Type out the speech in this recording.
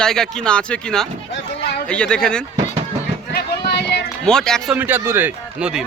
জায়গা কিনা আছে কিনা, এই যে দেখে নিন, মোট 100 মিটার দূরে নদী।